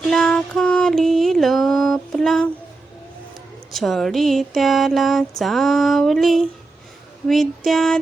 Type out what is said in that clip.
खाली लपला. छडी त्याला चावली. विद्या.